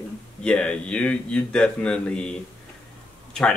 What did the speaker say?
Yeah, you definitely try.